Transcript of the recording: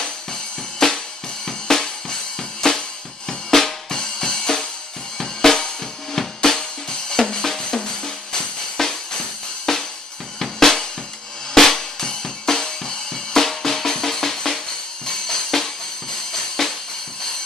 (no speech)